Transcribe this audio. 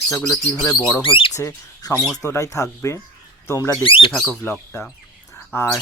বাচ্চাগুলো কীভাবে বড় হচ্ছে সমস্তটাই থাকবে, তোমরা দেখতে থাকো ভ্লগটা। আর।